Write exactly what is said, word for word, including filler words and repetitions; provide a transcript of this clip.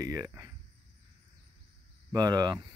Yet. But uh,